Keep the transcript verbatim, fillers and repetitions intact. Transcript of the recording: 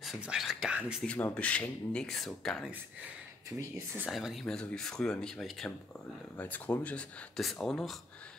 Sonst einfach gar nichts, nichts mehr beschenken, nichts, so gar nichts. Für mich ist es einfach nicht mehr so wie früher, nicht weil ich kein, weil es komisch ist, das auch noch.